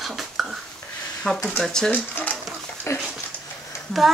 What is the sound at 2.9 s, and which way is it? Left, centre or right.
Dog, left.